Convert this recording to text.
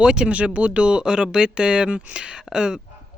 Потім вже буду робити.